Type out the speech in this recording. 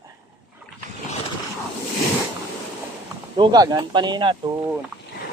Dugangan pa ni naton.